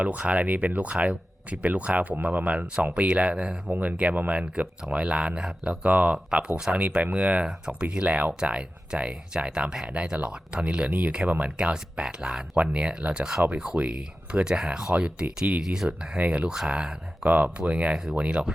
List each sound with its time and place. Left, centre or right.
0.0 s speech: right
3.7 s speech: right
5.0 s speech: right
15.9 s speech: right